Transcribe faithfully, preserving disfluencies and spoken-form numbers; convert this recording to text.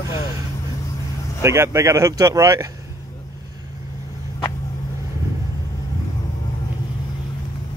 They got they got it hooked up right?